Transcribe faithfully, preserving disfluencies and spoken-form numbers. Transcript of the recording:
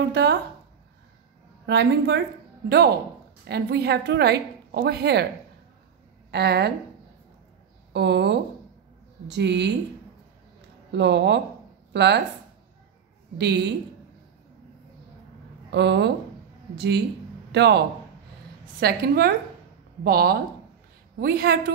The rhyming word dog, and we have to write over here L O G log plus D O G dog. Second word ball. We have to